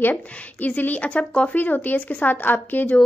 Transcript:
है इजीली। अच्छा, कॉफ़ी जो होती है इसके साथ आपके जो